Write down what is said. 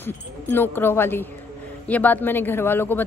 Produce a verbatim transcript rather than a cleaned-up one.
नौकरों वाली। ये बात मैंने घर वालों को।